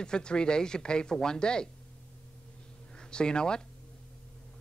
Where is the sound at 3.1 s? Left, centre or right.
Left.